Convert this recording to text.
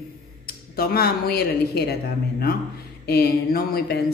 Tomada muy a la ligera también, ¿no? No muy pensada.